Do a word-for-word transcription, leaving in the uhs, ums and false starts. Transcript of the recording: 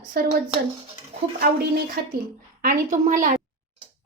सर्वच जण खूप आवडीने खातील आणि तुम्हाला.